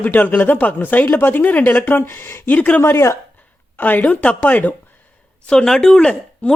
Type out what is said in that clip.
ஆர்பிட்டால்களை தான் பார்க்கணும். சைடில் பார்த்தீங்கன்னா 2 எலக்ட்ரான் இருக்கிற மாதிரி ஆகிடும், தப்பாயிடும். ஸோ நடுவில்